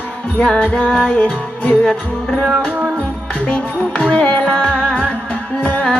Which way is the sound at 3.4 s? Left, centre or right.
Left.